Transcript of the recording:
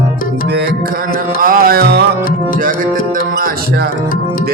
देखन आयो जगत तमाशा।